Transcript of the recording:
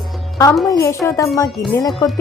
అమ్మ యశోదమ్మ గిన్నెల కొద్దీ.